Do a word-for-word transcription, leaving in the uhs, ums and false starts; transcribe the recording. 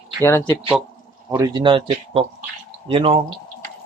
Yan ang chip cook. Original chip cook. You know,